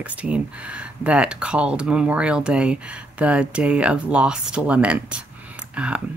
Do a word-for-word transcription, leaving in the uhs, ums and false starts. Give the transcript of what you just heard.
Sixteen that called Memorial Day the Day of Lost Lament. Um,